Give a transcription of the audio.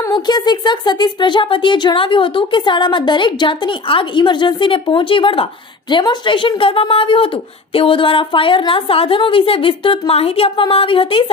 મુખ્ય શિક્ષક સતીશ પ્રજાપતિએ જણાવ્યું હતું કે શાળામાં દરેક જાતની આગ ઇમરજન્સીને પહોંચી વળવા ડેમોન્સ્ટ્રેશન કરવામાં આવ્યું હતું. તેઓ દ્વારા ફાયરના સાધનો વિશે વિસ્તૃત માહિતી આપવામાં આવી હતી.